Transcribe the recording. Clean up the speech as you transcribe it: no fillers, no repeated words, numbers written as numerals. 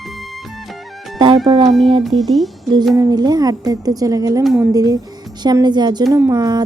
তারপর আমি আর দিদি দুজনে মিলে হাঁটতে হাঁটতে চলে গেলাম মন্দিরের সামনে যাওয়ার জন্য। মা